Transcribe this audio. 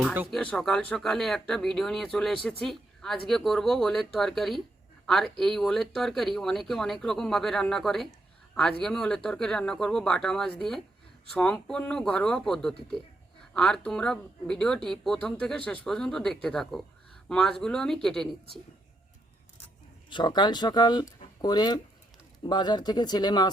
আজকে সকাল সকালে একটা ভিডিও নিয়ে চলে এসেছি। আজকে করব ওলের তরকারি। আর এই ওলের তরকারি অনেকে অনেক রকমভাবে রান্না করে। আজকে আমি ওলের তরকারি রান্না করব বাটা মাছ দিয়ে, সম্পূর্ণ ঘরোয়া পদ্ধতিতে। আর তোমরা ভিডিওটি প্রথম থেকে শেষ পর্যন্ত দেখতে থাকো। মাছগুলো আমি কেটে নিচ্ছি। সকাল সকাল করে বাজার থেকে ছেলে মাছ।